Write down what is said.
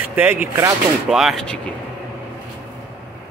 Hashtag Kraton Plastic.